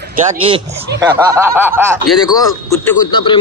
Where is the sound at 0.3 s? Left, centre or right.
Centre.